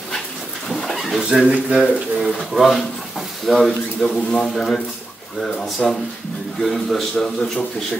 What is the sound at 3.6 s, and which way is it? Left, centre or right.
A man's voice, centre.